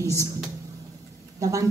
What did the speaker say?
Davanti.